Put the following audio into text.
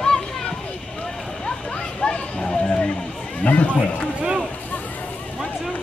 Now batting number 12.